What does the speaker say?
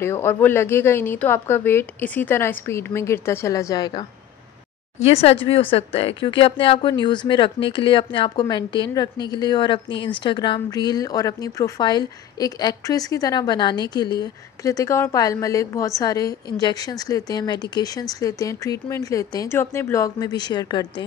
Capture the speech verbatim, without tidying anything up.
रहे हो और वो लगेगा ही नहीं, तो आपका वेट इसी तरह स्पीड में गिरता चला जाएगा। ये सच भी हो सकता है क्योंकि अपने आप को न्यूज़ में रखने के लिए, अपने आप को मेंटेन रखने के लिए और अपनी इंस्टाग्राम रील और अपनी प्रोफाइल एक एक्ट्रेस की तरह बनाने के लिए कृतिका और पायल मलिक बहुत सारे इंजेक्शन्स लेते हैं, मेडिकेशंस लेते हैं, ट्रीटमेंट लेते हैं, जो अपने ब्लॉग में भी शेयर करते हैं।